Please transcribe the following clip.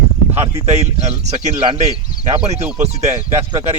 भारतीताई सचिन लांडे ह्या पण इथे उपस्थित आहे. त्याचप्रकारे.